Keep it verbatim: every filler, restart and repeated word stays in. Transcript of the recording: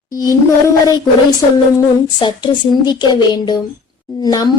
இன்னொருவரை குறை சொல்லும் முன் சற்று சிந்திக்க வேண்டும். நம்.